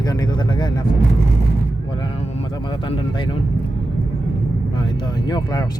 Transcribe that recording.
Ganito talaga, nako. Wala nang matatanda na tayo noon. Ito, New Clark.